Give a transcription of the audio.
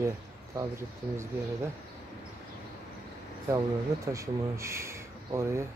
Tabir ettiğimiz bir yere de yavrularını taşımış. Orayı.